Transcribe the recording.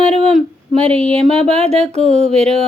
మరువం మరి యమ బాధకు.